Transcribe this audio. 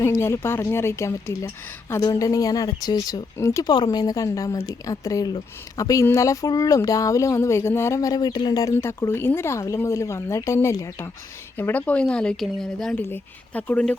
കഴിഞ്ഞാൽ പറഞ്ഞറിയിക്കാൻ പറ്റില്ല. അതുകൊണ്ട് തന്നെ ഞാൻ അടച്ചു വെച്ചു. എനിക്ക് പുറമേ നിന്ന് കണ്ടാൽ മതി, അത്രയേ ഉള്ളൂ. അപ്പോൾ ഇന്നലെ ഫുള്ളും രാവിലെ വന്ന് വൈകുന്നേരം വരെ വീട്ടിലുണ്ടായിരുന്ന തക്കുടു ഇന്ന് രാവിലെ മുതൽ വന്നിട്ട് തന്നെ ഇല്ല കേട്ടോ. എവിടെ പോയിന്ന് ആലോചിക്കണം ഞാൻ. ഇതാണ്ടില്ലേ തക്കുടുവിന്റെ.